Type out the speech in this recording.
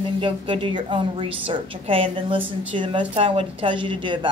And then go do your own research, okay? And then listen to the Most High and what He tells you to do about it.